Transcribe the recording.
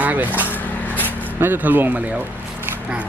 มากเลย น่าจะทะลวงมาแล้ว